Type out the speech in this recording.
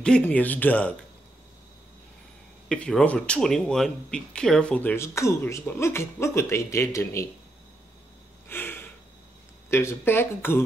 Dig me is dug. If you're over 21, be careful, there's cougars. But look what they did to me. There's a pack of cougars.